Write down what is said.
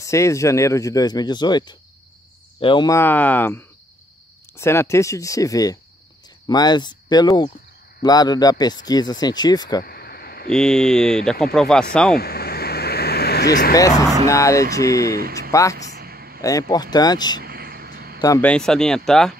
6 de janeiro de 2018, é uma cena triste de se ver, mas pelo lado da pesquisa científica e da comprovação de espécies na área de parques, é importante também salientar.